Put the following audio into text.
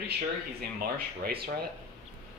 Pretty sure he's a marsh rice rat.